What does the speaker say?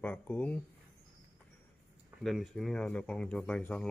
Pakung. Dan di sini ada Kongco Taisan.